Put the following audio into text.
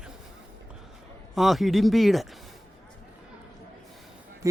ആ ഹിഡിംബിയുടെ.